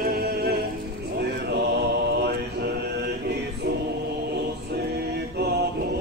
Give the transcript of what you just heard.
Взирай же Ісусика.